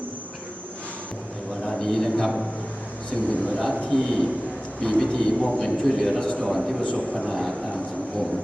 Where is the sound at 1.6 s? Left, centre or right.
Centre.